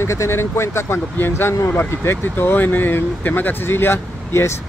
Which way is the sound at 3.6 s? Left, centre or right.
Left.